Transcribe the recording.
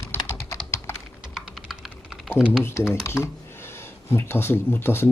Konumuz demek ki muttasıl. Muttasıl.